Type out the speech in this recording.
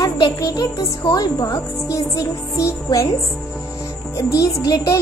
I have decorated this whole box using sequins, these glitter